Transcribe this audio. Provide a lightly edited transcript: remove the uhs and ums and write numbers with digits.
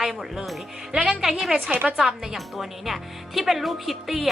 หมดเลย และกรรไกรที่เบสใช้ประจำในอย่างตัวนี้เนี่ยที่เป็นรูปคิตตี้